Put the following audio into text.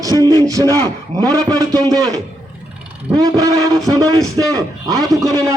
చిందించిన మొరపెడుతుంది. భూప్రళయం సంభవిస్తే ఆదుకుని.